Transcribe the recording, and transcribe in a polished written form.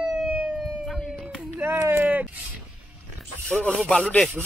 অল্প বালু দে।